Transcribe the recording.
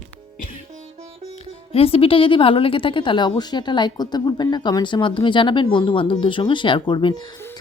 রেসিপিটা যদি ভালো লেগে থাকে তাহলে অবশ্যই একটা লাইক করতে ভুলবেন না, কমেন্টসের মাধ্যমে জানাবেন, বন্ধু বান্ধবদের সঙ্গে শেয়ার করবেন।